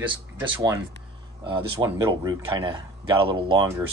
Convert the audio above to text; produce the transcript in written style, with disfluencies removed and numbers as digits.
This one middle root kind of got a little longer.